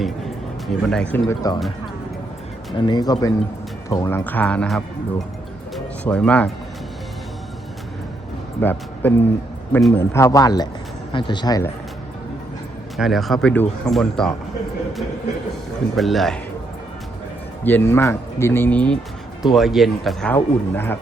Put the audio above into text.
มีบันไดขึ้นไปต่อนะ อันนี้ก็เป็นโถงหลังคานะครับ ดูสวยมาก แบบเป็นเหมือนภาพวาดแหละ น่าจะใช่แหละนะเดี๋ยวเข้าไปดูข้างบนต่อ ขึ้นไปเลย เย็นมากดินในนี้ตัวเย็นแต่เท้าอุ่นนะครับ